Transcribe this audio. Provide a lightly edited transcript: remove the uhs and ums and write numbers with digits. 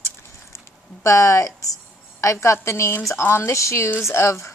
But I've got the names on the shoes of